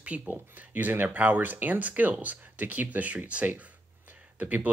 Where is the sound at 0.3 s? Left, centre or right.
Right.